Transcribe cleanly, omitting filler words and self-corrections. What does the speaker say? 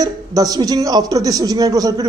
The switching after this switching network circuit.